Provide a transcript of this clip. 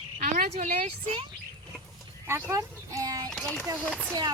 আমরা চলে এসেছি এখন। এইটা হচ্ছে।